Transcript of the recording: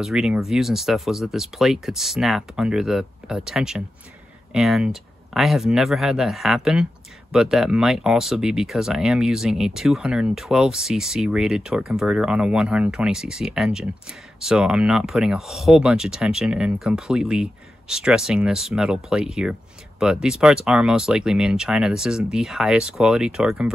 Was reading reviews and stuff was that this plate could snap under the tension, and I have never had that happen, but that might also be because I am using a 212cc rated torque converter on a 120cc engine. So I'm not putting a whole bunch of tension and completely stressing this metal plate here. But these parts are most likely made in China. This isn't the highest quality torque converter.